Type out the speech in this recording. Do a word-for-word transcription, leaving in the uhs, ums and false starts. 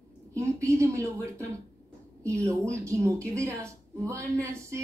Impídemelo, Bertram. Y lo último que verás van a ser...